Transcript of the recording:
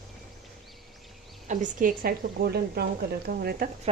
अब इसकी एक साइड को golden brown colour का होने तक।